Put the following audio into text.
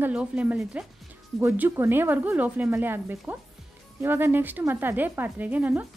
Low ಫ್ಲೇಮಲ್ಲಿಟ್ಟರೆ ಗೊಜ್ಜು ಕೊನೆಯವರೆಗೂ low ಫ್ಲೇಮಲ್ಲೇ ಆಗಬೇಕು. ಇವಾಗ ನೆಕ್ಸ್ಟ್ ಮತ್ತು ಅದೇ ಪಾತ್ರೆಗೆ ನಾನು